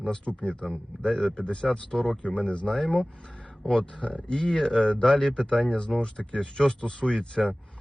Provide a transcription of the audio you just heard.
Наступні там 50-100 років ми не знаємо. От, і далі питання знову ж таки, що стосується.